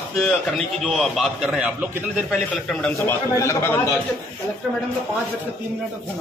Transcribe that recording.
करने की जो बात कर रहे हैं आप लोग, कितनी देर पहले कलेक्टर मैडम से बात हुई? लगभग अंदाज? कलेक्टर मैडम का 5:03 फोन।